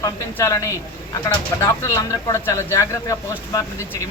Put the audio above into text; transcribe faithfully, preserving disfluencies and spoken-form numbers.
పంపించాలని అక్కడ డాక్టర్లందరూ కూడా చాలా జాగ్రత్తగా పోస్ట్ మార్టం.